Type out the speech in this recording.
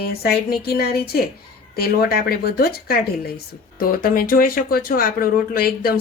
સાઈડની કિનારી છે તે લોટ આપણે બધો જ કાઢી લઈશું. તો તમે જોઈ શકો છો, આપણો રોટલો એકદમ